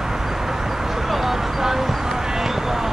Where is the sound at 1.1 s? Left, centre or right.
Centre.